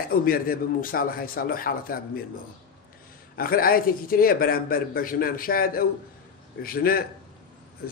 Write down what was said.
ئەو مێردە بم و ساڵەهای ساڵ لەو حاڵەتا بمێنمەوە. آخر ئاەتێکی تر هەیە بەرامبەر بە ژنان، شاید ئەو ژنە.